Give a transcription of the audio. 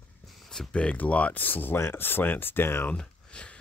It's a big lot, slants down.